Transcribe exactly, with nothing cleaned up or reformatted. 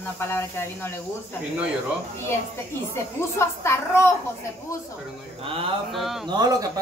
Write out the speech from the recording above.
Una palabra que a David no le gusta. Y no lloró. Y este, y se puso hasta rojo, se puso. Pero no lloró. Ah, no, no, lo que pasa.